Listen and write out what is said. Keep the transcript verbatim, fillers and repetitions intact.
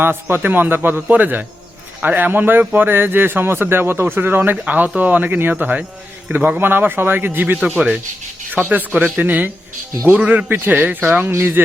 মাঝপথে মন্দার পর্বত পড়ে যায়। আর এমনভাবে পড়ে যে সমস্ত দেবতা অসুরেরা অনেক আহত, অনেকে নিহত হয়, কিন্তু ভগবান আবার সবাইকে জীবিত করে সতেজ করে তিনি গরুড়ের পিঠে স্বয়ং নিজে।